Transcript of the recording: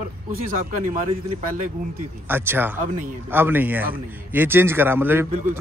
उस हिसाब का नहीं मारे जितनी पहले घूमती थी। अच्छा, अब नहीं है, अब नहीं है, अब नहीं है। ये चेंज करा मतलब बिल्कुल।